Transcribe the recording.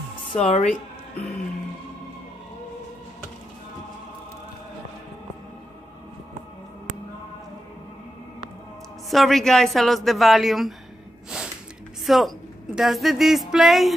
Sorry. Sorry guys, I lost the volume. So that's the display.